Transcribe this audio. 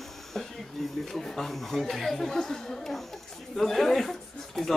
You little fat monkey. Look at him. He's like.